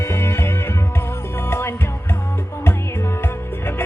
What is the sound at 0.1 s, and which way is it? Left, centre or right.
Music, left.